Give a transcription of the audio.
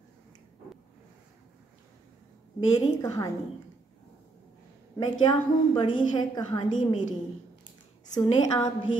मेरी कहानी। मैं क्या हूँ बड़ी है कहानी मेरी, सुने आप भी।